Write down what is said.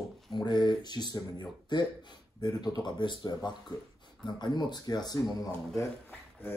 漏れシステムによってベルトとかベストやバッグなんかにもつけやすいものなので、